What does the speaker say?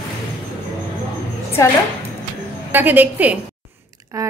চলো তাকে দেখতে। আর।